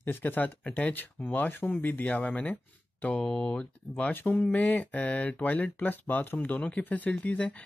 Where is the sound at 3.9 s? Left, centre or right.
Left.